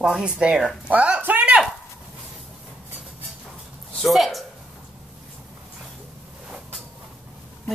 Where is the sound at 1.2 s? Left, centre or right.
Right.